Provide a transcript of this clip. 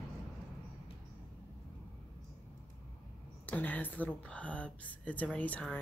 And it has little pups. It's already time.